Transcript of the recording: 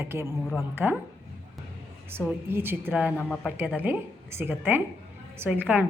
ಅದಕ್ಕೆ 3 ಅಂಕ. ಸೊ ಈ ಚಿತ್ರ ನಮ್ಮ ಪಠ್ಯದಲ್ಲಿ ಸಿಗುತ್ತೆ. ಸೊ ಇಲ್ಲಿ.